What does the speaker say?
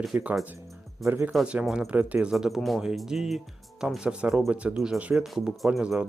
Верифікації. Верифікацію можна пройти за допомогою Дії, там це все робиться дуже швидко, буквально за